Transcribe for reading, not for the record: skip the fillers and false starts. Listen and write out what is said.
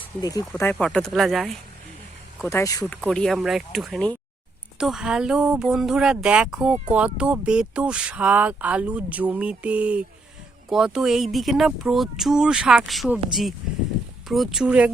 দেখি কোথায় ফটো তোলা যায়, কোথায় শ্যুট করি আমরা একটুখানি। তো হ্যালো বন্ধুরা, দেখো কত বেতো শাক আলুর জমিতে, কত এইদিকে না প্রচুর শাক সবজি, প্রচুর।